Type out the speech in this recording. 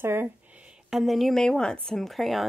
And then you may want some crayons.